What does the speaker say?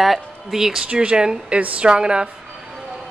That the extrusion is strong enough.